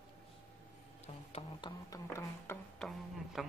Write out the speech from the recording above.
Teng teng teng teng teng teng teng.